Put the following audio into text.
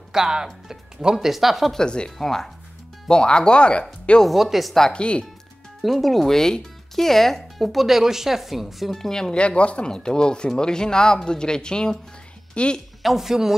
Vamos testar só pra vocês verem, vamos lá. Bom, agora eu vou testar aqui um Blu-ray que é O Poderoso Chefinho, um filme que minha mulher gosta muito. É o filme original, do direitinho, e é um filme muito